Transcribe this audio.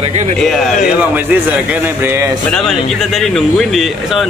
Iya, dia Bang Mesti sore kene, Bres. Kenapa kita tadi nungguin di sono?